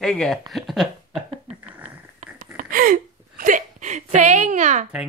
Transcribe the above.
Tenga. Tenga.